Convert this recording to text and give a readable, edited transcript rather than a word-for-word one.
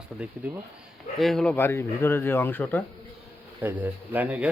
দেখিয়ে দিব। এই হলো বাড়ির ভিতরে যে অংশটা, এই যে লাইনের গ্যাস।